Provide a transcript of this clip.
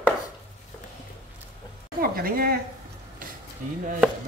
Ngọc chả đánh nghe. Tí nữa.